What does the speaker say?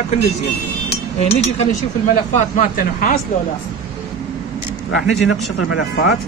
كل زين. نجي خلينا نشوف الملفات مالته نحاس لو لا. راح نجي نقشط الملفات.